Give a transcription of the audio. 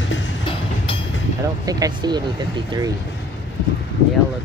I don't think I see any 53. They all look